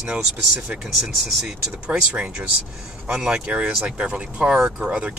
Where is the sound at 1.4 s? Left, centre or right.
Right.